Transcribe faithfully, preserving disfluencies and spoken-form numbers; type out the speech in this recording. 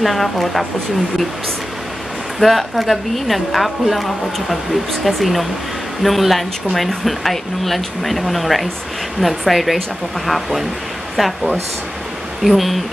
Lang ako, tapos yung grapes. Ga- kagabi, nag-apple lang ako tsaka grapes kasi nung nung lunch kumain ako, ay, nung lunch kumain ako ng rice. Nag-fried rice ako kahapon. Tapos, yung